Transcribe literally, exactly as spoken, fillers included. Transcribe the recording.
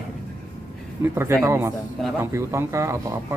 Ini terkait apa, Mas? Kenapa? Utang piutang kah atau apa?